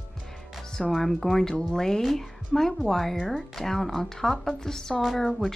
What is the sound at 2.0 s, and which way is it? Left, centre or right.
Speech, centre.